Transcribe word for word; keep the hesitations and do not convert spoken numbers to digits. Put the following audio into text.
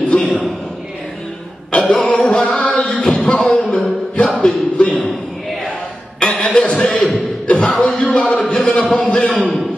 Them. I don't know why you keep on helping them. And, and they say, if I were you, I would have given up on them.